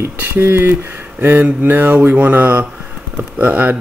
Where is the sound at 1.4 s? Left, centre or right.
Right.